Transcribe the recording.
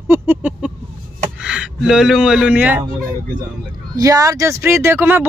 लोलू मोलू नहीं है यार। जसप्रीत देखो मैं।